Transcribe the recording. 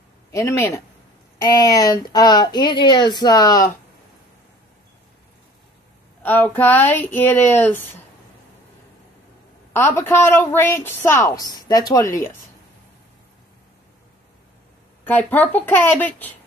In a minute. And it is, okay, it is avocado ranch sauce. That's what it is. Okay, purple cabbage.